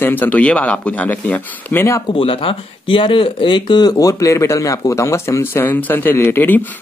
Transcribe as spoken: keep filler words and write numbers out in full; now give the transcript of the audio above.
सैमसन। तो ये बात आपको ध्यान रखनी है। मैंने आपको बोला था कि यार एक और प्लेयर बैटल में आपको बताऊंगा सैमसन से रिलेटेड ही।